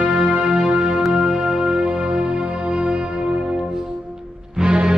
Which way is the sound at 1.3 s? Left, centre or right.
Right.